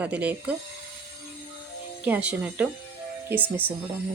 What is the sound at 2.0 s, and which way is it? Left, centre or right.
Speech, centre.